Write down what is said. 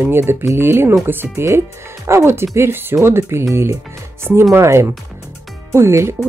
Не допилили, ну-ка теперь. А вот теперь все допилили. Снимаем пыль.